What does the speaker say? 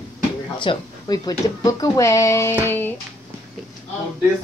So we put the book away.